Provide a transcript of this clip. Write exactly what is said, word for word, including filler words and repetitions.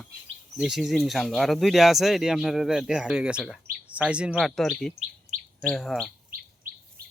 বেশি জিনিস আনলো। আরো দুইটা আছে, এটি আপনার দেখা হয়ে গেছে গা। সাইজিন ভার তো আর কি। হ্যাঁ হ্যাঁ।